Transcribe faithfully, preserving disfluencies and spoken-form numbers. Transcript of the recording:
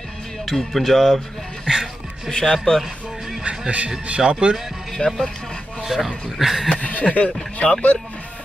To Punjab. To Shapper. Shopper? Shapper? Shopper. Shopper?